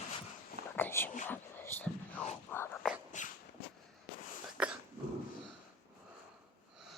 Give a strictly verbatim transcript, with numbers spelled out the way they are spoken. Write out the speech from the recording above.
Bakın şimdi arkadaşlar. Oha, bakın. Bakın.